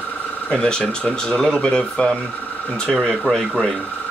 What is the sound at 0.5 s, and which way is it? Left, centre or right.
Speech, centre.